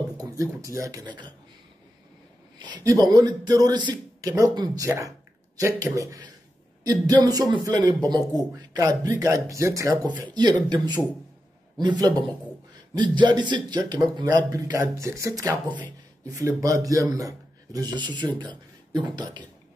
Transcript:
Bokum, i kun ti y'a kɛnɛ kan. Iba, n ko ni terroriste 100 kun jɛra, cɛ 100, i denmuso min filɛ nin ye Bamako, k'a biri k'a biɲɛ tigɛ a kɔfɛ, i yɛrɛ denmuso min filɛ Bamako, ni jihadiste cɛ 100 kun y'a biri k'a biɲɛkisɛ tigɛ a kɔfɛ, i filɛ babiya min na réseaux sociaux in kan, i kun t'a kɛ.